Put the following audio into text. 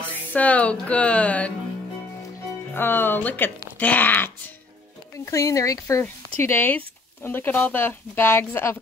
So good. Oh, look at that. I've been cleaning the rig for 2 days, and look at all the bags of